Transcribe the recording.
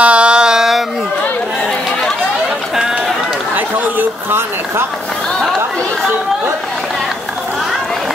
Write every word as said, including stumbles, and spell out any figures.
I told you con and cock. Cock.